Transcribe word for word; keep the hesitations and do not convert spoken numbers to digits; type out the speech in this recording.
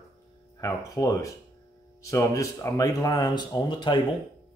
how close. So I'm just, I made lines on the table.